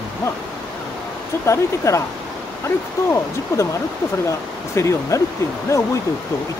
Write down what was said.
まあ、ちょっと歩いてから歩くと、10歩でも歩くとそれが押せるようになるっていうのをね、覚えておくといい。